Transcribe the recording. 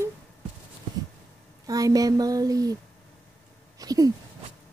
I'm Emily.